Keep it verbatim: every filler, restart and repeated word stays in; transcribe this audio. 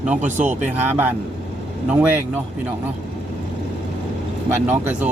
น้องกระโซไปหาบ้าน น้องแวงเนาะพี่น้องเนาะ บ้านน้องกระโซ.